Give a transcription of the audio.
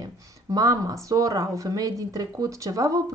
Mama, sora, o femeie din trecut, ceva vă